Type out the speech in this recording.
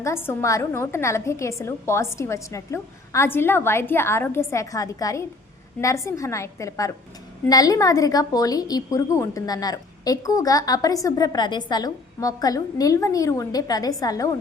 సుమారు 140 కేసులు పాజిటివ్ వచ్చినట్లు ఆ జిల్లా వైద్య ఆరోగ్య శాఖ అధికారి నరసింహనాయక్ తెలిపారు. నల్లి మాదిరిగా పోలి ఈ పురుగు ఉంటుందన్నారు. ఎక్కువగా అపరిశుభ్ర ప్రదేశాలు, మొక్కలు, నిల్వ నీరు ఉండే ప్రదేశాల్లో.